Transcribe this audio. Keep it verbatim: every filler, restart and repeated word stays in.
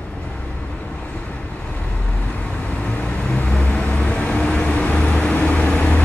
(no speech)